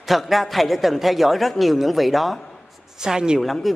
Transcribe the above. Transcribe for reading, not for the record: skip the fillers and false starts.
Thật ra thầy đã từng theo dõi rất nhiều những vị đó, sai nhiều lắm quý vị.